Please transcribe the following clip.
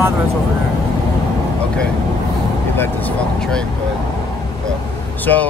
Over there. Okay. He let this fucking train pass. So.